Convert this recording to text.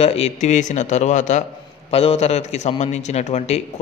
ఎత్తివేసిన తరువాత 10వ తరగతికి సంబంధించినటువంటి.